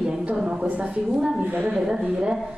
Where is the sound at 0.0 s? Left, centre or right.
Centre.